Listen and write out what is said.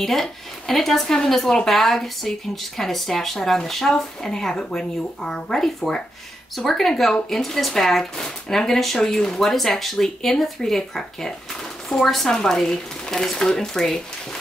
It. And it does come in this little bag, so you can just kind of stash that on the shelf and have it when you are ready for it. So we're going to go into this bag and I'm going to show you what is actually in the 3-day prep kit for somebody that is gluten-free.